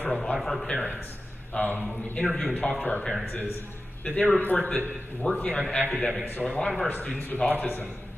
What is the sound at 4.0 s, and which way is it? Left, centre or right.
Speech, left.